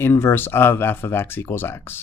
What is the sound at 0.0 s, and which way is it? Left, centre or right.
Speech, left.